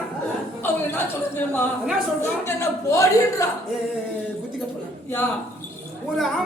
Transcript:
அவங்க என்ன சொல்றது தெரியுமா? என்ன சொல்றான்? என்ன போடின்றான். ஏ புத்தி கட்டல. யா. ஒரு.